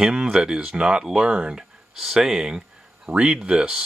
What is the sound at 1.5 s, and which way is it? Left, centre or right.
Speech, centre.